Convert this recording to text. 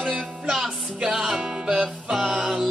Du flaskan befaller.